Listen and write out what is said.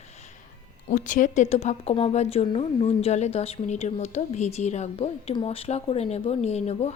উচ্ছে তেতো ভাব কমাবার জন্য নুন জলে 10 মিনিটের মতো ভিজিয়ে রাখবো। একটু মশলা করে নেব। নিয়ে নেব।